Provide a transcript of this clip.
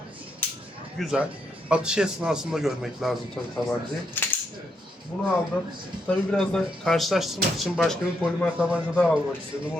Güzel. Atış esnasında görmek lazım tabii tabancayı. Bunu aldım. Tabii biraz da karşılaştırmak için başka bir polimer tabanca daha almak istedim. O